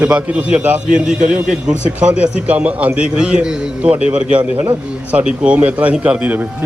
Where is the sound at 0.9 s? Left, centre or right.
Centre.